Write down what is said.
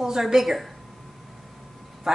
Are bigger.